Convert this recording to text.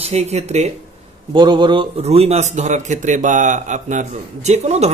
সেই ক্ষেত্রে বড় বড় রুই মাছ ধরার ক্ষেত্রে বা আপনার যে কোনো ধরনের।